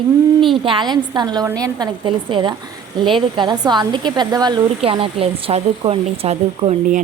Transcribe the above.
ఇన్ని టాలెంట్స్ తనలో ఉన్నాయని తనకు తెలిసేదా? లేదు కదా. సో అందుకే పెద్దవాళ్ళు ఊరికే అనట్లేదు చదువుకోండి చదువుకోండి అని.